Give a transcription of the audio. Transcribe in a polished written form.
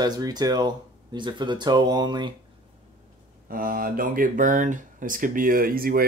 As retail, these are for the toe only. Don't get burned. This could be an easy way.